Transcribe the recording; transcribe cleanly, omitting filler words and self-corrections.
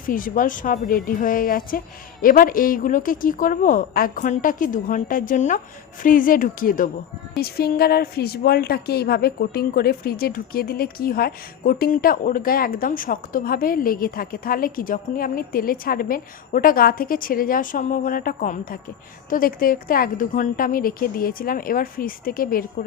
Fish ball সব ready হয়ে গেছে। এবার এইগুলোকে কি করব, 1 ঘন্টা কি 2 ঘন্টার জন্য ফ্রিজে ঢুকিয়ে দেবো। ফিশ ফিঙ্গার আর ফিশ বলটাকে এইভাবে কোটিং করে ফ্রিজে ঢুকিয়ে দিলে কি হয়, কোটিংটা ওর গায়ে একদম শক্তভাবে লেগে থাকে। তাহলে কি যখনই আপনি তেলে ছাড়বেন ওটা গা থেকে ছেড়ে যাওয়ার সম্ভাবনাটা কম থাকে। তো দেখতে দেখতে 1-2 ঘন্টা আমি রেখে দিয়েছিলাম। এবার ফ্রিজ থেকে বের করে।